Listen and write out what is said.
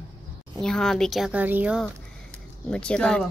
यहाँ अभी क्या कर रही हो? मिर्ची।